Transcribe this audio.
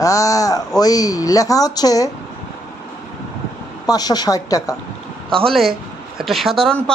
ওই লেখা হচ্ছে 560 টাকা। তাহলে একটা সাধারণ।